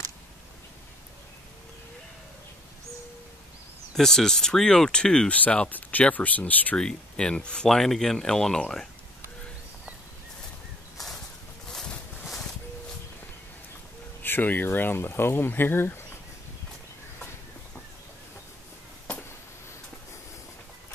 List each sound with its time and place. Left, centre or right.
3.9 s speech: centre
5.3 s speech: left
6.8 s speech: centre
14.2 s speech: left